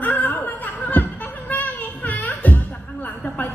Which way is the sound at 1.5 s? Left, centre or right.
Left.